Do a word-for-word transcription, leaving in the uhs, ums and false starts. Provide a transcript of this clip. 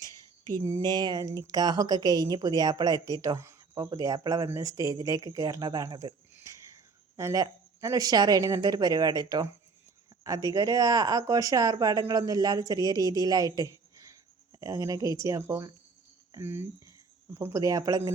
പിന്നെ നിക്കാഹൊക്കെ കഴിഞ്ഞ് പുതിയാപ്പിള എത്തിട്ടോ. അപ്പോൾ പുതിയാപ്പിള വന്ന് സ്റ്റേജിലേക്ക് കയറുന്നതാണത്. നല്ല നല്ല ഉഷാറാണ്, നല്ലൊരു പരിപാടി കേട്ടോ. അധികം ഒരു ആഘോഷ ആർഭാടങ്ങളൊന്നും ഇല്ലാതെ ചെറിയ രീതിയിലായിട്ട് അങ്ങനെ കഴിച്ച്. അപ്പം അപ്പം പുതിയാപ്പിള ഇങ്ങനെ.